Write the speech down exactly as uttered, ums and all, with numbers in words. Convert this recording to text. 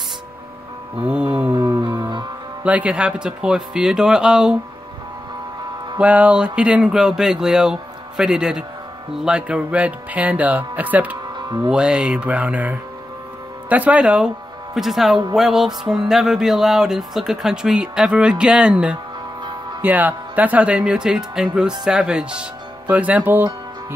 Ooh. Like it happened to poor Theodore, oh? Well, he didn't grow big, Leo. Freddy did. Like a red panda, except way browner. That's right, oh. Which is how werewolves will never be allowed in Flicker Country ever again. Yeah, that's how they mutate and grow savage. For example,